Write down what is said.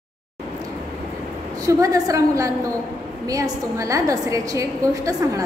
शुभ दसरा मुलांनो, मी आज तुम्हाला दसऱ्याची एक गोष्ट सांगणार.